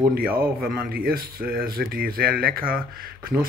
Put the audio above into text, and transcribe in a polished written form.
Wurden die auch, wenn man die isst, sind die sehr lecker, knusprig.